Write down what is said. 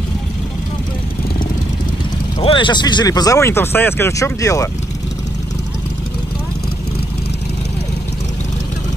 Вон я сейчас видели, позову, они там стоят, скажу, в чем дело?